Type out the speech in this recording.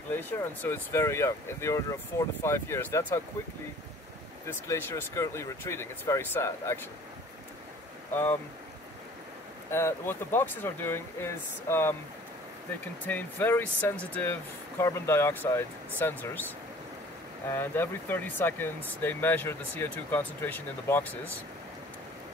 Glacier, and so it's very young, in the order of 4 to 5 years. That's how quickly this glacier is currently retreating. It's very sad, actually. What the boxes are doing is they contain very sensitive carbon dioxide sensors, and every 30 seconds they measure the CO2 concentration in the boxes.